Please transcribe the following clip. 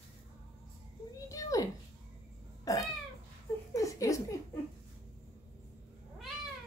What are you doing? Excuse me.